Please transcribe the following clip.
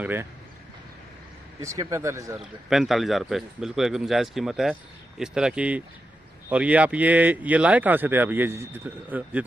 रहे हैं? इसके 45,000 रुपये। 45,000 रुपये, बिल्कुल एकदम जायज़ कीमत है इस तरह की। और ये आप ये लाए कहाँ से थे आप ये?